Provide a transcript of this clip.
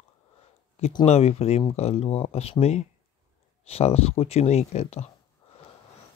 कितना भी प्रेम कर लो आपस में, सरस कुछ नहीं कहता।